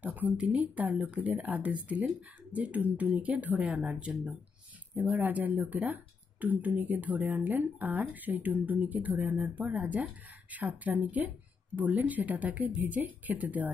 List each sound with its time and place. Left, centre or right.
0.0 s speech: right